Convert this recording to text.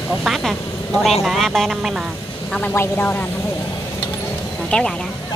Của Pháp ha, model là AP5M. Không, em quay video thôi anh không có gì. Kéo dài ra.